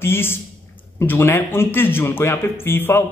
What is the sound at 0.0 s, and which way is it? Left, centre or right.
Speech, left.